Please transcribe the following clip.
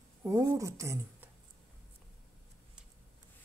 5 루트 n입니다.